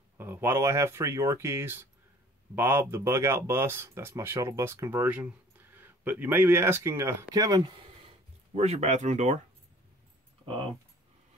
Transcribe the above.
Why do I have three Yorkies? Bob, the bug out bus. That's my shuttle bus conversion. But you may be asking, Kevin, where's your bathroom door?